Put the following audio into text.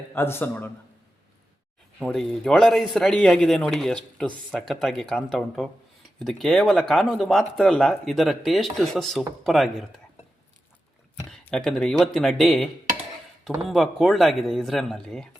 ಅದು ಸಹ ನೋಡೋಣ. ನೋಡಿ, ಜೋಳ ರೈಸ್ ರೆಡಿಯಾಗಿದೆ. ನೋಡಿ, ಎಷ್ಟು ಸಖತ್ತಾಗಿ ಕಾಣ್ತಾ ಉಂಟು. ಇದು ಕೇವಲ ಕಾಣೋದು ಮಾತ್ರ ಅಲ್ಲ, ಇದರ ಟೇಸ್ಟ್ ಸಹ ಸೂಪರ್ ಆಗಿರುತ್ತೆ. ಯಾಕಂದರೆ ಇವತ್ತಿನ ಡೇ ತುಂಬ ಕೋಲ್ಡ್ ಆಗಿದೆ ಇಸ್ರೇಲ್ನಲ್ಲಿ.